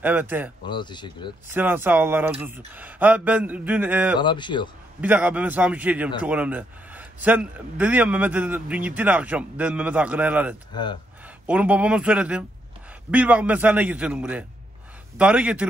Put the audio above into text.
Evet he. Ona da teşekkür et. Sinan sağ ol, Allah razı olsun. Ha ben dün Bana bir şey yok. Bir dakika ben sana bir şey diyeceğim, çok önemli. Sen dedin ya Mehmet dedin, dün gittin akşam. Dedim Mehmet hakkını helal et. He. Onu babama söyledim. Bir bak mesela ne getirdim buraya. Darı getir.